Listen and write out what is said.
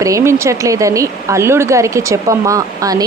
ప్రేమించట్లేదని అల్లుడు గారికి చెప్పమ్మా అని.